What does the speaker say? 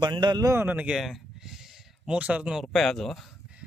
Bundle ನನಗೆ 3100 ರೂಪಾಯಿ ಅದು.